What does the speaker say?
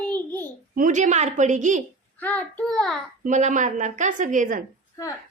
मुझे मार पडेगी? हा, तुला. मला मारणार का सगळेजण? हा.